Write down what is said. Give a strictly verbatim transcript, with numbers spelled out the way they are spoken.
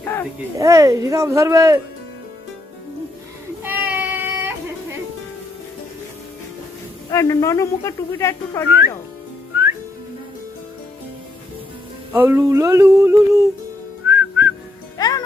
এই রিতাম ধরবে। ননু, মুখে টুপিটা একটু সরিয়ে দাও। আলু লালু লুলু।